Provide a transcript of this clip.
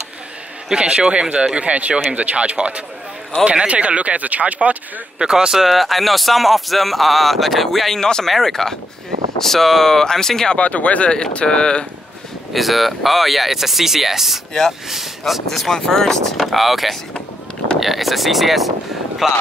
You can show him the charge port. Okay, Can I take a look at the charge port? Because I know some of them are like we are in North America, so I'm thinking about whether it is a, oh yeah, it's a CCS. Yeah. This one first. Okay. Yeah, it's a CCS Plus.